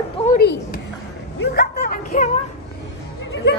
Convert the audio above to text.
Booty. You got that on camera?